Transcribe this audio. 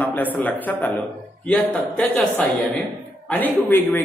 आपल्या असं लक्षात आलं की या तक्त्याच्या साह्याने अनेक वेगवेगळ्या.